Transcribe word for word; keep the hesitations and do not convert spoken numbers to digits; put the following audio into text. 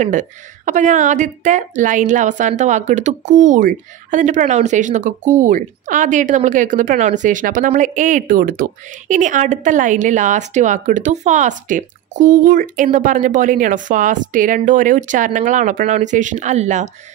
ഉണ്ട്. അപ്പോൾ ഞാൻ ആദ്യത്തെ ലൈനിൽ അവസാനത്തെ വാക്കെടുത്തു കൂൾ. അതിന്റെ പ്രൊണൗൺസിയേഷൻ ഒക്കെ കൂൾ, ആദ്യമായിട്ട് നമ്മൾ കേൾക്കുന്ന പ്രൊണൗൺസിയേഷൻ. അപ്പോൾ നമ്മൾ എ ഇട്ട് കൊടുത്തു. ഇനി അടുത്ത ലൈനിൽ ലാസ്റ്റ് വാക്കെടുത്തു ഫാസ്റ്റ്. കൂൾ എന്ന് പറഞ്ഞ പോലെ തന്നെയാണോ ഫാസ്റ്റ്? രണ്ടും ഒരേ ഉച്ചാരണങ്ങളാണോ പ്രൊണൗൺസിയേഷൻ? അല്ല.